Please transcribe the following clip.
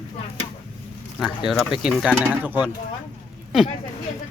อ่ะ เดี๋ยวเราไปกินกันนะฮะทุกคน